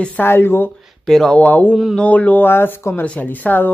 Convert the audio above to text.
Algo, pero aún no lo has comercializado.